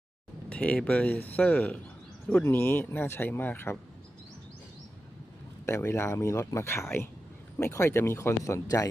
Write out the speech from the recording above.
เทรลเบลเซอร์รุ่นนี้น่าใช้มากครับ แต่เวลามีรถมาขาย ไม่ค่อยจะมีคนสนใจ